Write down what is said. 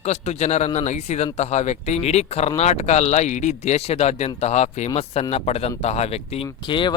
ಸಾಕಷ್ಟು ಜನರನ್ನ ನಗಿಸಿದಂತಹ ವ್ಯಕ್ತಿ, ಇಡೀ ಕರ್ನಾಟಕ ಅಲ್ಲ, ಇಡೀ ದೇಶದಾದ್ಯಂತಹ ಫೇಮಸ್ ಅನ್ನ ಪಡೆದಂತಹ ವ್ಯಕ್ತಿ. ಕೇವಲ.